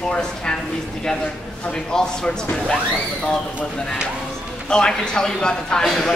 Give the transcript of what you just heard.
Forest canopies together, having all sorts of adventures with all the woodland animals. Oh, I could tell you about the time.